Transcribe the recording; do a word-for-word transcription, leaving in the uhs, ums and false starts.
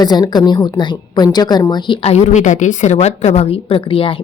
वजन कमी होत नाही. पंचकर्म ही आयुर्वेदातील सर्वात प्रभावी प्रक्रिया आहे.